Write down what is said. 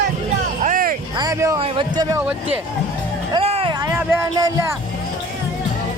એ અહીંયા બેહો, અહીંયા વચ્ચે બેહો, વચ્ચે. અરે અહીંયા બે ને.